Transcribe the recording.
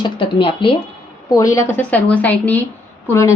शकता तुम्ही आपली पोळीला कसं सर्व साईडनी पुरण.